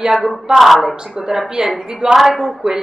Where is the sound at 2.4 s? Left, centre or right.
Right.